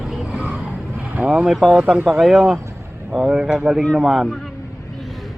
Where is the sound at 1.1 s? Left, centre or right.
Centre.